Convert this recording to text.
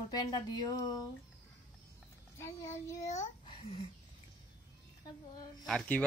পেনটা দিও। আর কি?